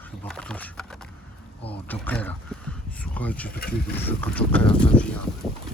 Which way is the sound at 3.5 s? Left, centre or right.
Left.